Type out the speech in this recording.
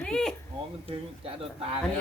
อ๋อ มันถึงจะโดนตา อันนี้